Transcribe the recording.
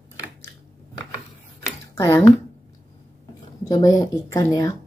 Sekarang coba yang ikan ya.